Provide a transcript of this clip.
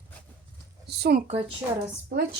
Сумка через плече.